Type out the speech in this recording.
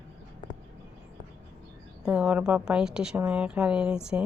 তো ওর বাবা স্টেশনে খাড়িয়ে রয়েছে।